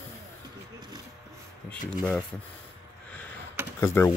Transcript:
She's laughing. Because they're